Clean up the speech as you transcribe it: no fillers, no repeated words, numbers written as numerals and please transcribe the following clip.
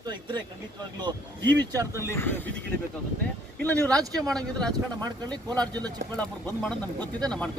ಇದ್ರೆ ಖಂಡಿತವಾಗ್ಲೂ ಈ ವಿಚಾರದಲ್ಲಿ ಬೀದಿಗಿಳಿಬೇಕಾಗುತ್ತೆ. ಇಲ್ಲ, ನೀವು ರಾಜಕೀಯ ಮಾಡಂಗಿದ್ರೆ ರಾಜಕಾರಣ ಮಾಡ್ಕೊಳ್ಳಿ. ಕೋಲಾರ ಜಿಲ್ಲೆ, ಚಿಕ್ಕಬಳ್ಳಾಪುರ ಬಂದ್ ಮಾಡೋದು ನಮ್ಗೆ ಗೊತ್ತಿದೆ, ನಾವು ಮಾಡ್ತೀವಿ.